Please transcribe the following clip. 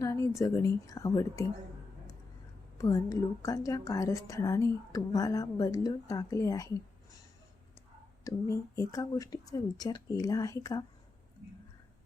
जगणे आवडते. पण लोकांच्या कारस्थानाने तुम्हाला बदलून टाकले आहे. तुम्ही एका गोष्टीचा विचार केला आहे का?